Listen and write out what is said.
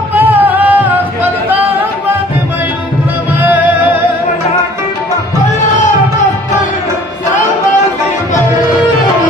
خپل ځان باندې مین کړمه.